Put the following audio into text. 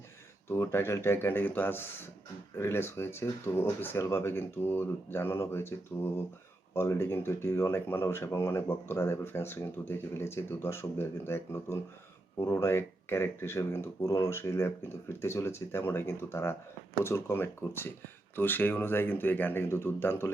তো title track গানটি কিন্তু আজ রিলিজ হয়েছে। তো অফিসিয়ালভাবে কিন্তু জানানো হয়েছে। তো অলরেডি কিন্তু এটি অনেক মানুষ এবং অনেক ভক্তরা দেবের ফ্যান্সরা কিন্তু দেখে ফেলেছে। তো দর্শকদের কিন্তু এক নতুন পুরোনো এক ক্যারেক্টার হিসেবে কিন্তু পুরোনো সেই ল্যাব কিন্তু ফিরতে চলেছে, তেমনটাই কিন্তু তারা প্রচুর কমেন্ট করছে। তো সেই অনুযায়ী কিন্তু এই গানটা কিন্তু দুর্দান্ত।